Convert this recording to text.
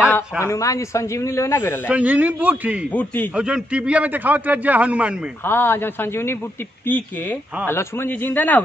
हनुमान जी संजीवनी लेवे ना गए। संजीवनी बूटी। बूटी। और जो टीवीया में दिखावत रह जय हनुमान में। हाँ, जब संजीवनी बूटी पी के लक्ष्मण जी जिंदा ना।